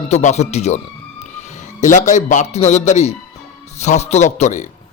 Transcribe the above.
62 জন। এলাকায় বাড়তি নজরদারি স্বাস্থ্য দপ্তরে।